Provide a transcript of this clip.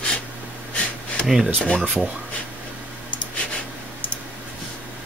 Ain't this wonderful?